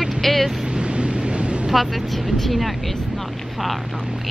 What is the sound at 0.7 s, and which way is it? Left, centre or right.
Vehicle, right.